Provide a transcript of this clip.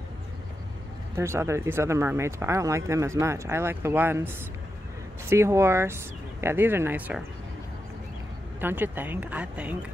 There's these other mermaids, but I don't like them as much. I like the ones. Seahorse. Yeah, these are nicer. Don't you think? I think.